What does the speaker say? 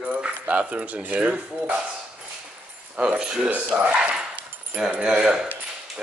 Bathrooms in here. Two full baths. Oh shit. Size. Damn, yeah.